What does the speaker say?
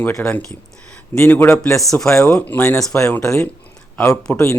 పెట్టడానికి. దీనికి కూడా +5 -5 ఉంటుంది. అవుట్పుట్.